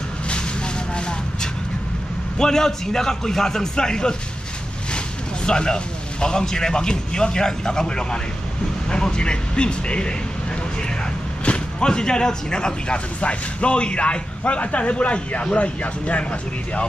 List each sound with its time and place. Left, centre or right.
0.9 s vehicle: left
2.3 s a man's voice: centre
11.4 s speech: left